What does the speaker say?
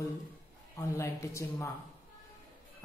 Online ટીચિંગમાં.